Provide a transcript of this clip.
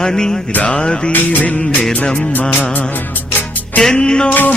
రాది వెన్నెలమ్మ ఎన్నో.